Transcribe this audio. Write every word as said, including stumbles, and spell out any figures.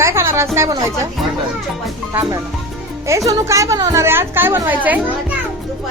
काय खाणार आज? काय बनवायचं? थांब ना. ए सोनू, काय बनवणार आहे आज? काय बनवायचंय?